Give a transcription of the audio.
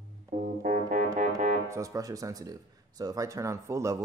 So it's pressure sensitive. So if I turn on full level,